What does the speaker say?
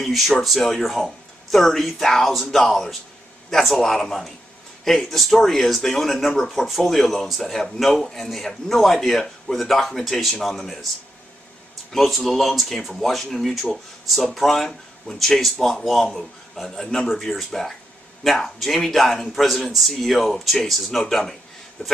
You short sale your home. $30,000. That's a lot of money. Hey, the story is they own a number of portfolio loans that have no idea where the documentation on them is. Most of the loans came from Washington Mutual subprime when Chase bought WAMU a number of years back. Now, Jamie Dimon, president and CEO of Chase, is no dummy. The